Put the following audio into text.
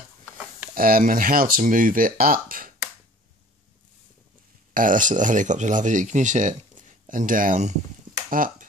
And how to move it up. That's the helicopter, love it. Can you see it? And down, up.